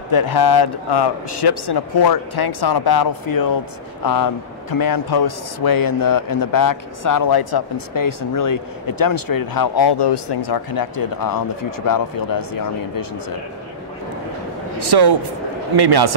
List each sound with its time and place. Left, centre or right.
0.1 s speech: left
14.9 s a man's voice: right